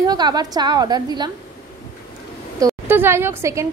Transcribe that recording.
হোক, আবার চা অর্ডার দিলাম। তো যাই হোক, সেকেন্ড।